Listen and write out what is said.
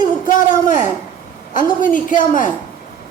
உட்காராம, அங்கே போய் நிற்காம.